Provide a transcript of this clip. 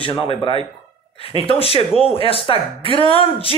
Original hebraico. Então chegou esta grande